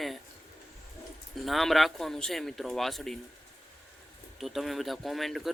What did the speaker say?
નામ રાખવાનું છે મિત્રો વાસળીનું, તો તમે બધા કોમેન્ટ.